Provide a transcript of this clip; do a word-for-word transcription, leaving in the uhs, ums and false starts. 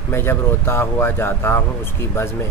मैं जब रोता हुआ जाता हूँ उसकी बज़्म।